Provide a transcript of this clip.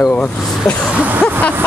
Van.